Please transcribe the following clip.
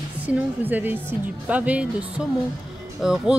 Sinon, vous avez ici du pavé de saumon.